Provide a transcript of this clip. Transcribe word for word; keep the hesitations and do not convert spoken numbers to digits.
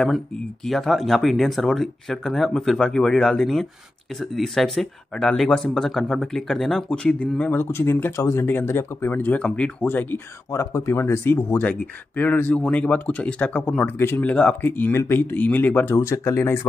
Diamond किया था, यहाँ पे Indian server select करना है, अपने फ्री फायर की I D डाल देनी है इस इस टाइप से। डालने के बाद सिंपल सा कंफर्म पे क्लिक कर देना। कुछ ही दिन में, मतलब कुछ ही दिन क्या चौबीस घंटे के अंदर ही आपका पेमेंट जो है कंप्लीट हो जाएगी और आपको पेमेंट रिसीव हो जाएगी। पेमेंट रिसीव होने के बाद कुछ इस टाइप का आपको नोटिफिकेशन मिलेगा आपके ईमेल पे ही, तो ईमेल एक बार जरूर चेक कर लेना इस बार।